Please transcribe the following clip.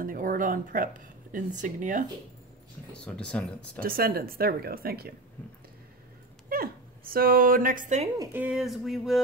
And the Auridon Prep insignia. So Descendants stuff. Descendants, there we go, thank you. Yeah, so next thing is we will